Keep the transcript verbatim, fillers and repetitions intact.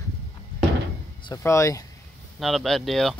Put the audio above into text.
So probably not a bad deal.